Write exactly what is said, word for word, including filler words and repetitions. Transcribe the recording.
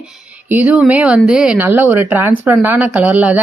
இதுவுமே வந்து நல்ல ஒரு டிரான்ஸ்பரண்டான கலரில் தான்.